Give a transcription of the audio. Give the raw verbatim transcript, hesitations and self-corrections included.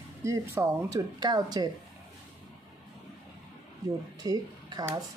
ยี่สิบสองจุดเก้าเจ็ด หยุด trig ขา